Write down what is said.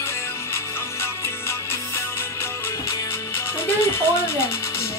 I'm doing all of them.